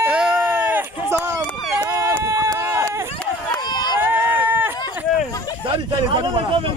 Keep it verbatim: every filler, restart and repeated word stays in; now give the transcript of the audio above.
Daddy, daddy, daddy.